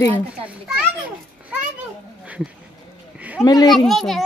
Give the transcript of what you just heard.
मैं ले रही हूँ।